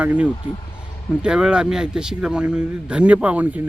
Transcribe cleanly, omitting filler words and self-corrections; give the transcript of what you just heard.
मागणी होती. मग त्यावेळेला आम्ही ऐतिहासिक मागणी, धन्य पावनखिंड.